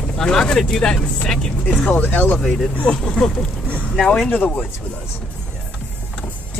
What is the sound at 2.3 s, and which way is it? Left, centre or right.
Speech, centre.